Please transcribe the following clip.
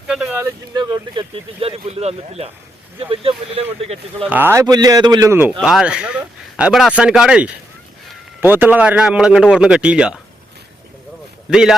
ആ പുല്ല് ഏത് പുല്ല് നിന്നു. അത് ഇവിടെ അസാൻകാടേ പോത്തുള്ള കാരണം നമ്മളിങ്ങോട്ട് ഓർന്ന് കെട്ടിയില്ല. ഇത്.